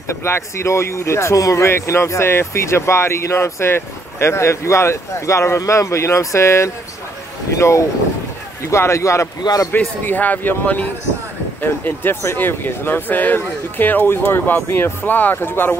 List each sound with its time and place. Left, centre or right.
0.2 s speech: left
9.4 s a man's voice: left
9.7 s speech: left